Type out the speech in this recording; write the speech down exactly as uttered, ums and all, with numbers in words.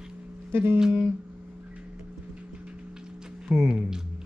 띠링. 붕.